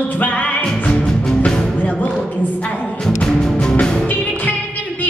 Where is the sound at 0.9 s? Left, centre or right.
Centre.